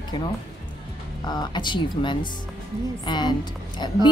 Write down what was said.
achievements. Yes, and